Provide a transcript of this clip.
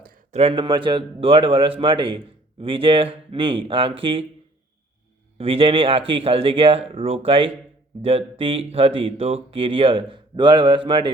3 number છે, 1.5 વર્ષ માટે વિજયની આખી ખાલી જગ્યા રોકાઈ જતી હતી. તો કેરિયર. 1.5 વર્ષ માટે.